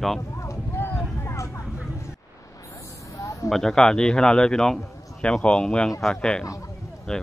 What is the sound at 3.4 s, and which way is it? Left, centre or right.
Speech, centre.